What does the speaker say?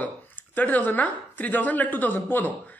30,000னா 3,000 இல்லை 2,000 போதும்.